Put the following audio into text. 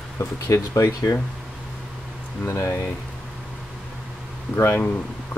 Of a kid's bike here, and then I grind.